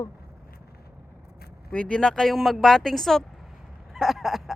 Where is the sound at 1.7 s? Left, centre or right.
Left; by 3.2 s centre.